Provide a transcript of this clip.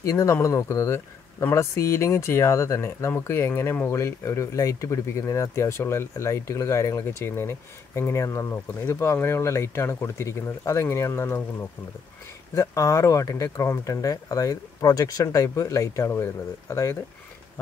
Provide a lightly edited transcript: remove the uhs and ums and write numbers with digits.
ഇന്ന് നമ്മൾ നോക്കുന്നത് നമ്മളെ സീലിംഗ് ചെയ്യാതെ തന്നെ നമുക്ക് എങ്ങനെ മുകളിൽ ഒരു ലൈറ്റ് പിടിപ്പിക്കുന്നതിന് അത്യാവശ്യമുള്ള ലൈറ്റുകൾ കാര്യങ്ങളൊക്കെ ചെയ്യുന്നതിന് എങ്ങനെയാണെന്നാണ് നോക്കുന്നത്. ഇതിപ്പോൾ അങ്ങനെയുള്ള ലൈറ്റാണ് കൊടുത്തിരിക്കുന്നത്. അതെങ്ങനെയാണെന്നാണ് നമുക്ക് നോക്കുന്നത്. ഇത് 6 വാട്ടിന്റെ ക്രോംപ്ടന്റെ, അതായത് പ്രൊജക്ഷൻ ടൈപ്പ് ലൈറ്റാണ് വരുന്നത്. അതായത്